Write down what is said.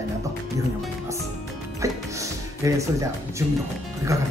いなというふうに思います。はい、それじゃあ準備の方取り掛かり。